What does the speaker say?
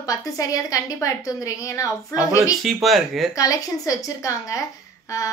10 சாரியாவது கண்டிப்பாக எடுத்து வந்துருவீங்க. ஏன்னா அவ்வளோ அவ்வளோ சீப்பாக இருக்குது கலெக்ஷன்ஸ் வச்சுருக்காங்க.